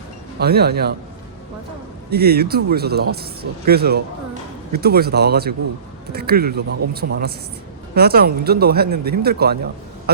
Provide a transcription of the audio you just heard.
아니야, 아니야. 맞아. 이게 유튜브에서도 나왔었어. 그래서 유튜브에서 나와가지고 댓글들도 막 엄청 많았었어. 화장 운전도 했는데 힘들 거 아니야.